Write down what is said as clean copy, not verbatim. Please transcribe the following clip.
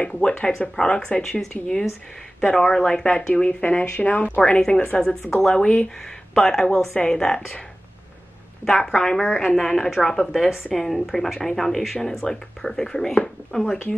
Like what types of products I choose to use that are like that dewy finish, you know, or anything that says it's glowy. But I will say that that primer and then a drop of this in pretty much any foundation is like perfect for me. I'm like